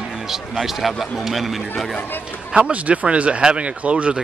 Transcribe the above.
And it's nice to have that momentum in your dugout. How much different is it having a closer that